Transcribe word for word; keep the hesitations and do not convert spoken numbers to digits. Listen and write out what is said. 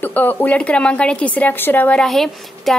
उलट क्रमांकाने तिसऱ्या अक्षरावर आहे. त्या.